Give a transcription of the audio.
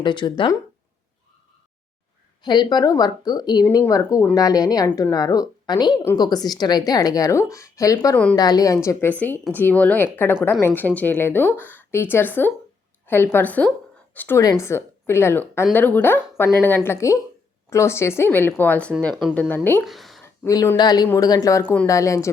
చూద్దాం. Helper work evening వరకు ఉండాలి అని అంటున్నారు అని ఇంకొక సిస్టర్ అయితే అడిగారు. హెల్పర్ ఉండాలి అని చెప్పేసి జీవోలో ఎక్కడ కూడా మెన్షన్ చేయలేదు. Teachers, helpers, students, పిల్లలు అందరూ కూడా 12 గంటలకి క్లోజ్ చేసి వెళ్ళిపోవాల్సిందే ఉంటుందండి. వీళ్ళు ఉండాలి, 3 గంటల వరకు ఉండాలి అని చెప్పి.